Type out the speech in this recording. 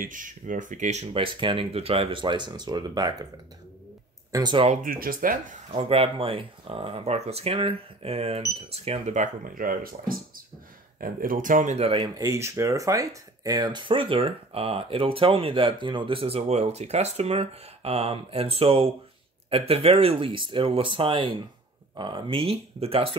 Age verification by scanning the driver's license or the back of it. And so I'll do just that. I'll grab my barcode scanner and scan the back of my driver's license. And it'll tell me that I am age verified. And further, it'll tell me that, you know, this is a loyalty customer. And so at the very least, it'll assign me, the customer,